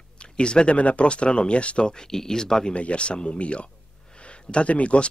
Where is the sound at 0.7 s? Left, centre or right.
Left.